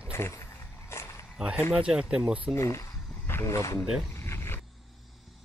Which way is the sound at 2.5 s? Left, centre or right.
Left.